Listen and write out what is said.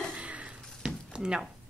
No.